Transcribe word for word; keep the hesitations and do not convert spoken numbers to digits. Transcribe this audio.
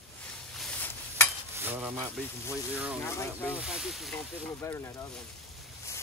But I might be completely wrong. It might I think so. be. I think this is gonna fit a little better than that other one.